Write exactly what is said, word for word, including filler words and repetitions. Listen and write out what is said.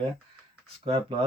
Square plus.